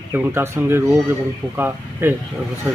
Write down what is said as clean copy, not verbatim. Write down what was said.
এবং তার সঙ্গে রোগ এবং পোকা।